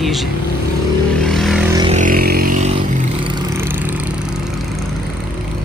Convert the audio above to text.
يجي.